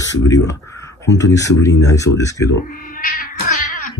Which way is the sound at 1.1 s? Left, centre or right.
Centre.